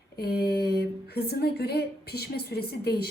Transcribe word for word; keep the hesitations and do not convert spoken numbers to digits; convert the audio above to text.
E, hızına göre pişme süresi değişir.